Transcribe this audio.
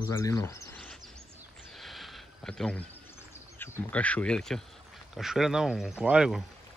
Vamos ali no... Aí tem um... Tipo uma cachoeira aqui, ó. Cachoeira não, um córrego.